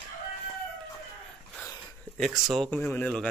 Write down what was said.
एक शौक में मैंने लगा।